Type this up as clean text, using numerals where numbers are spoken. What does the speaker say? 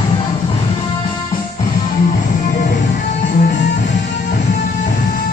(no speech)